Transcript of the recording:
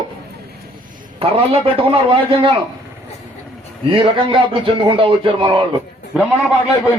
కర్రల్లో పెట్టుకున్నారు వాయిద్యంగాను. ఈ రకంగా అభివృద్ధి చెందుకుంటా వచ్చారు మన వాళ్ళు. బ్రహ్మాండ పాటలు అయిపోయింది.